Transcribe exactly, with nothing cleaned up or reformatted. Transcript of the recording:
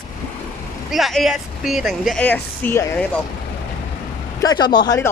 呢個係 A S B 定唔知 A S C 嚟嘅呢部？跟住再望下呢度。